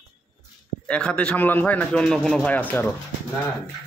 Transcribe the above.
এক হাতে সামলান ভাই, নাকি অন্য কোনো ভাই আছে আরো? না।